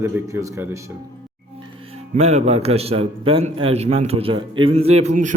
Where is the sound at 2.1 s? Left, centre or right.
Right.